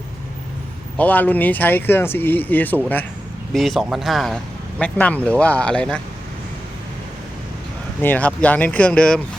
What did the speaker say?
เพราะว่ารุ่นนี้ใช้เครื่อง CE Isuzu นะ B 2005 Magnum หรือว่าอะไรนะ นี่นะครับ ยางเน้นเครื่องเดิม